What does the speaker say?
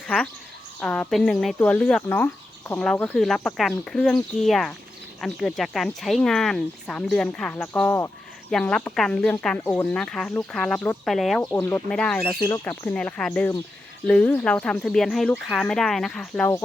คะ เป็นหนึ่งในตัวเลือกเนาะของเราก็คือรับประกันเครื่องเกียร์อันเกิดจากการใช้งาน 3 เดือนค่ะ แล้วก็ยังรับประกันเรื่องการโอนนะคะ ลูกค้ารับรถไปแล้วโอนรถไม่ได้ เราซื้อรถกลับคืนในราคาเดิม หรือเราทำทะเบียนให้ลูกค้าไม่ได้นะคะ เรา